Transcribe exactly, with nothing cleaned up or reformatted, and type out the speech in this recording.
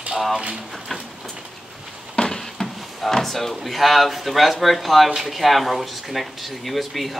Um, uh, so we have the Raspberry Pi with the camera, which is connected to the U S B hub.